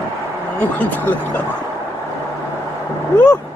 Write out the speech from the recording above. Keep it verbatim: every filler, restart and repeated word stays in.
Muito legal. Uh!